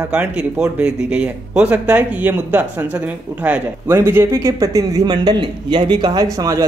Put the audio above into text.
कांड की रिपोर्ट भेज दी गई है। हो सकता है कि ये मुद्दा संसद में उठाया जाए। वहीं बीजेपी के प्रतिनिधिमंडल ने यह भी कहा कि समाजवादी।